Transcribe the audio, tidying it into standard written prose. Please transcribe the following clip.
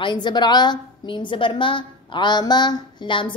ऐन ज़बर आ, meme ज़बर मा, आमा, लाम।